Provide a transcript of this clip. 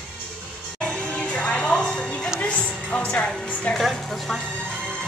You can use your eyeballs for evenness. Oh, sorry, you start. Okay, that's fine.